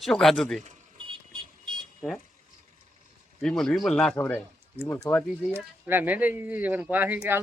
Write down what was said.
શું ખાધું તે? હે વિમલ, વિમલ ના ખવડાય. વિમલ ખવાતી છે યાર. એટલે મેં પાછી.